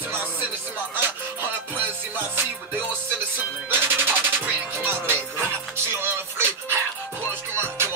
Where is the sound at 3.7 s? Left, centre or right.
Right.